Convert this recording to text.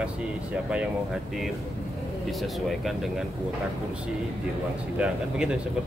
Siapa yang mau hadir disesuaikan dengan kuota kursi di ruang sidang, kan begitu.